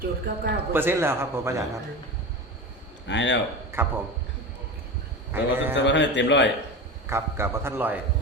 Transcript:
.99 เปอร์เซ็นต์แล้วครับผมอาจารย์ครับ หายแล้ว ครับผม แต่ว่าให้เต็มร้อย ครับกับท่านลอย